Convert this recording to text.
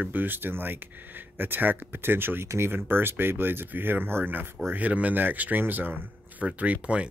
Boost in like attack potential. You can even burst Beyblades if you hit them hard enough or hit them in that extreme zone for 3 points.